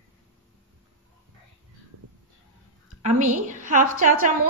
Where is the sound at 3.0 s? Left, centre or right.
Centre.